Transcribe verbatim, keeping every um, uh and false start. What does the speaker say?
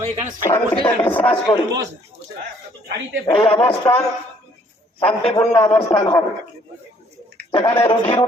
শান্তিতে বিশ্বাস করি। এই অবস্থান শান্তিপূর্ণ অবস্থান হবে, যেখানে রুজি।